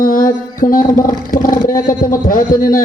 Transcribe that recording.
ಅಕ್ಕಣ ಬಪ್ಪಣ ಬೇಕತ್ತ ಮತ್ತೆ ಹೇಳ್ತೀನಿ.